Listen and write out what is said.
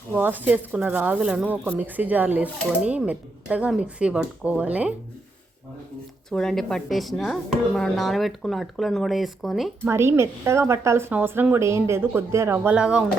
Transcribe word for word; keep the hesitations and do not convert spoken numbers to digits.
Wash చేసుకున్న రాగులను ఒక mixie జార్లో వేసుకొని మెత్తగా మిక్సీ పట్టుకోవాలి. చూడండి, పట్టేసిన. మనం నానబెట్టుకున్న అటుకులను కూడా వేసుకొని, మరీ మెత్తగా పట్టాల్సిన అవసరం కూడా ఏం లేదు, కొద్దిగా రవ్వలాగా.